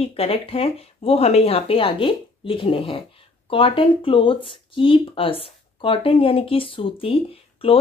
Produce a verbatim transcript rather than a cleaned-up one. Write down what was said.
Correct हैं वो हमें यहाँ पे आगे लिखने हैं। Cotton clothes keep us, cotton यानी कि सूती, क्लोथ।